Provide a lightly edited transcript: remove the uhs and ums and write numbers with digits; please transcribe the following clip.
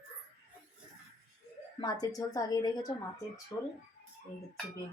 মাছের ঝোল তো আগেই দেখেছো, মাছের ঝোল। এই হচ্ছে বেগুন।